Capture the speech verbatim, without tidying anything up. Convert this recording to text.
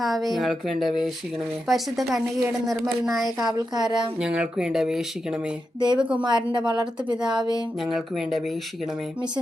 ഞങ്ങൾക്ക് വേണ്ടി അപേക്ഷിക്കണമേ. പരിശുദ്ധ കന്യകയുടെ നിർമ്മലനായ കാവൽക്കാര, ഞങ്ങൾക്ക് വേണ്ടി അപേക്ഷിക്കണമേ. ദൈവകുമാരന്റെ വളർത്തു പിതാവേ, ഞങ്ങൾക്ക് വേണ്ടി അപേക്ഷിക്കണമേ. മിശിഹാ.